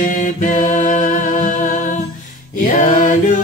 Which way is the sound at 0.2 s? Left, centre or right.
Left.